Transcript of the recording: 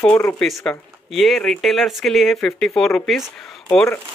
Rupees का। ये retailers के लिए है 54 रुपीज़। और